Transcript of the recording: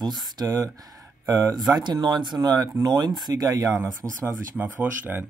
Wusste seit den 1990er Jahren, das muss man sich mal vorstellen.